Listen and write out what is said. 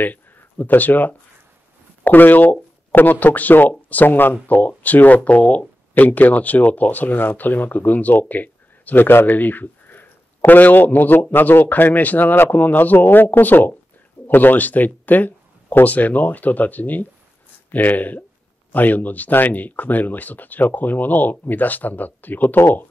私はこれを、この特徴、尊顔塔、中央塔、円形の中央塔、それらの取り巻く群像形、それからレリーフ、これを謎を解明しながら、この謎をこそ保存していって、後世の人たちに、マユンの時代にクメールの人たちはこういうものを生み出したんだということを。